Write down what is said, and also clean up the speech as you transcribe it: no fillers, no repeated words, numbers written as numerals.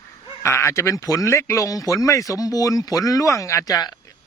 อาจจะเป็นผลเล็กลงผลไม่สมบูรณ์ ผลร่วงอาจจะ